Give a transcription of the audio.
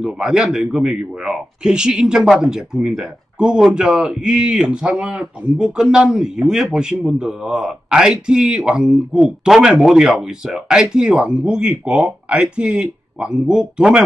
말이 안 되는 금액이고요. 캐시 인정받은 제품인데, 그리고 이제 이 영상을 광고 끝난 이후에 보신 분들은 IT 왕국 도매몰이라고 있어요. IT 왕국이 있고 IT 왕국 도매.